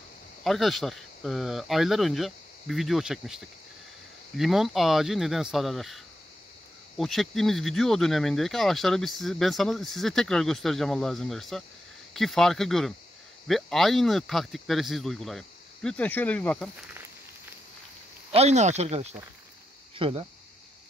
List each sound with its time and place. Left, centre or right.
0.4 s speech: centre
18.3 s speech: right